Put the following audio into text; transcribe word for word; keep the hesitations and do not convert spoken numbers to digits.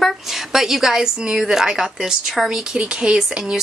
But you guys knew that I got this Charmy Kitty case and you